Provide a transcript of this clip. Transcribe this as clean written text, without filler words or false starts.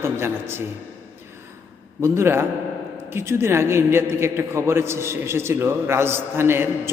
জানাচ্ছি। বন্ধুরা, কিছুদিন আগে ইন্ডিয়া থেকে একটা খবর এসেছিল, রাজস্থানের।